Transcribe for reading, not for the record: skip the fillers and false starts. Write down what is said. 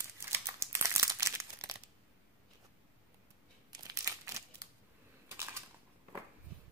(no speech)